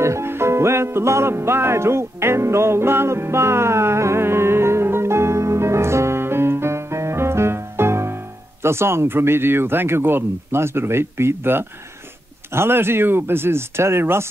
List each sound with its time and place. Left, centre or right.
0.0 s music: right
8.6 s speech: right